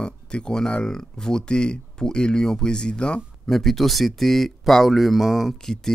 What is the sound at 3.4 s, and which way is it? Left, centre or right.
Speech, centre.